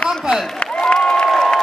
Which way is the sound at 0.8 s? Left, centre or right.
Left.